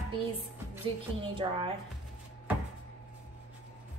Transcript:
These zucchini dry.